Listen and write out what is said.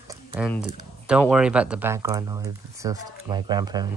And don't worry about the background noise, it's just my grandparents.